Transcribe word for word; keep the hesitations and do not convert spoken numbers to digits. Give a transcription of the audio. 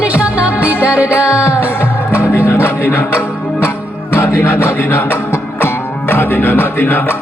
শতাব্দীটার ডাক।